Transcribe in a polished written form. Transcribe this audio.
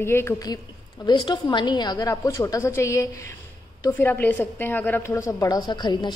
ये, क्योंकि waste of money है। अगर आपको छोटा सा चाहिए तो फिर आप ले सकते हैं, अगर आप थोड़ा सा बड़ा सा खरीदना।